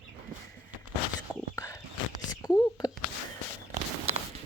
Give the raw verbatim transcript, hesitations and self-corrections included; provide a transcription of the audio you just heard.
Скука, скука.